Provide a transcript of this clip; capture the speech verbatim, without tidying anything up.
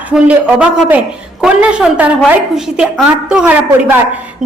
শুনলে অবাক হবেন, কন্যা সন্তান হওয়ায় খুশিতে আত্মহারা পরিবার।